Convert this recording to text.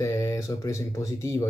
Sorpreso in positivo.